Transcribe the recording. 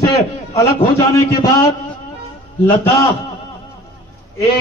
से अलग हो जाने के बाद लद्दाख एक।